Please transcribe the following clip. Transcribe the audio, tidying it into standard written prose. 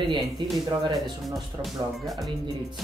Ingredienti li troverete sul nostro blog all'indirizzo.